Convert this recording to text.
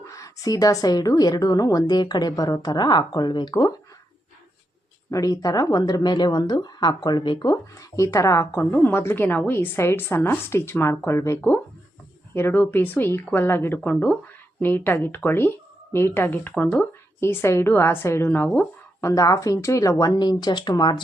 ಸೀದಾ ಸೈಡು ಎರಡೂ ಒಂದೇ ಕಡೆ ಬರೋ ಥರ ಹಾಕ್ಕೊಳ್ಬೇಕು. ನೋಡಿ, ಈ ಥರ ಒಂದ್ರ ಮೇಲೆ ಒಂದು ಹಾಕ್ಕೊಳ್ಬೇಕು. ಈ ಥರ ಹಾಕ್ಕೊಂಡು ಮೊದಲಿಗೆ ನಾವು ಈ ಸೈಡ್ಸನ್ನು ಸ್ಟಿಚ್ ಮಾಡ್ಕೊಳ್ಬೇಕು. ಎರಡೂ ಪೀಸು ಈಕ್ವಲ್ಲಾಗಿ ಇಟ್ಕೊಂಡು ನೀಟಾಗಿ ಇಟ್ಕೊಳ್ಳಿ. ನೀಟಾಗಿ ಇಟ್ಕೊಂಡು ಈ ಸೈಡು ಆ ಸೈಡು ನಾವು ಒಂದು ಹಾಫ್ ಇಂಚು ಇಲ್ಲ 1 ಇಂಚಷ್ಟು ಮಾರ್ಜಿನ್.